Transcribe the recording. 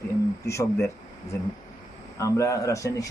কৃষকদের যে আমরা রাসায়নিক।